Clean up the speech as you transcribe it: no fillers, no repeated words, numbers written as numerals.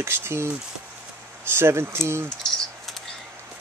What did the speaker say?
16, 17.